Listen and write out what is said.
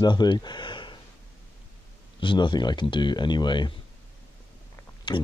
There's nothing I can do anyway.